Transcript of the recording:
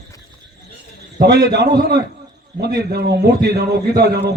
તમે જે જાણો છો ને, મંદિર જાણો, મૂર્તિ જાણો, ગીતા જાણો.